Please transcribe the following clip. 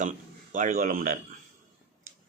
வாழ்க வளமுடன்.